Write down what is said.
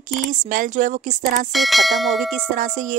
की स्मेल जो है वो किस तरह से ख़त्म होगी, किस तरह से ये।